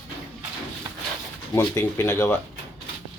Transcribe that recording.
Munting pinagawa.